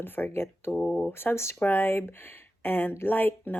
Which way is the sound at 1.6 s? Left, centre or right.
Left.